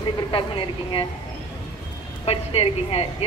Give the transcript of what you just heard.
எப்படி ப்ரிப்பேர் பண்ணியிருக்கீங்க? படிச்சுட்டே இருக்கீங்க.